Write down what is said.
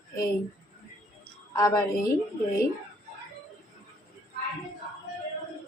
এই, আবার এই এই।